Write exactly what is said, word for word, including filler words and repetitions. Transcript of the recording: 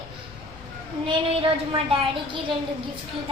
నేను ఈరోజు మా డాడీకి రెండు గిఫ్ట్లు.